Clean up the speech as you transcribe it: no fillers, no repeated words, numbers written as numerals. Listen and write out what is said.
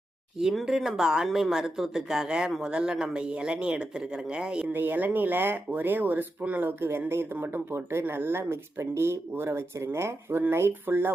இன்று நம்ம ஆண்மை மருத்துவத்துக்காக முதல்ல நம்ம இளநீ எடுத்துருக்குறோங்க. இந்த இளநீல ஒரே ஒரு ஸ்பூன் அளவுக்கு வெந்தயத்தை மட்டும் போட்டு நல்லா மிக்ஸ் பண்ணி ஊற வச்சிருங்க. ஒரு நைட் ஃபுல்லாக.